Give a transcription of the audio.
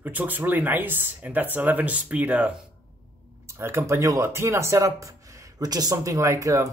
which looks really nice, and that's 11-speed Campagnolo Athena setup, which is something like